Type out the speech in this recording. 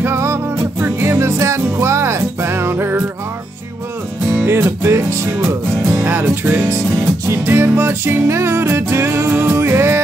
Car. Forgiveness hadn't quite found her heart. She was in a fix, she was out of tricks. She did what she knew to do, yeah.